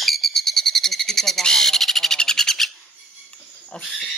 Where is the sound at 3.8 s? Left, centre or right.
Centre.